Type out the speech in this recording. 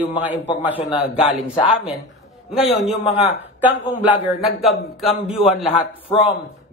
Yung mga impormasyon na galing sa amin. Ngayon, yung mga kangkong vlogger, nagkambyuhan lahat from